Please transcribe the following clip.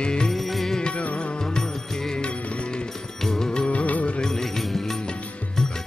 राम के और नहीं।